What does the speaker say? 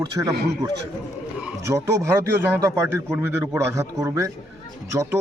করছে, এটা ভুল করছে। যত ভারতীয় জনতা পার্টির কর্মীদের উপর আঘাত করবে, যত